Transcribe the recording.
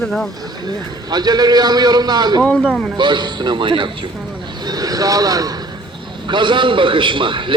Acele rüyamı yorumla abi. Oldu amına. Baş üstüne manyakçım. Sağ ol abi. Kazan bakışma.